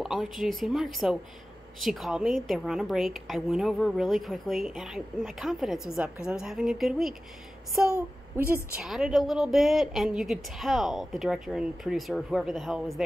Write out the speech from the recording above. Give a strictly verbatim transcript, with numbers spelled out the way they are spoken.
I'll introduce you to Mark. So she called me. They were on a break. I went over really quickly, and I, my confidence was up 'cause I was having a good week. So we just chatted a little bit, and you could tell the director and producer, whoever the hell was there,